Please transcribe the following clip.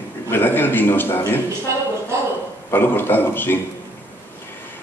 ¿Verdad que el vino está bien? Es palo cortado. Palo cortado, sí.